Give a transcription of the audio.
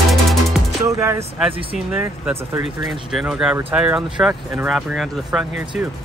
So guys, as you've seen there, that's a 33-inch General Grabber tire on the truck and wrapping around to the front here too.